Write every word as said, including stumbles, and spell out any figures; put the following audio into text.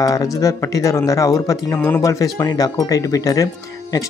ரஜத் பட்டிதார் வந்தார். அவர் பார்த்தீங்கன்னா மூணு பால் ஃபேஸ் பண்ணி டக் அவுட் ஆகிட்டு போயிட்டார். நெக்ஸ்ட்.